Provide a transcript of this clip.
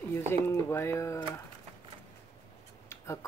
Using wire a.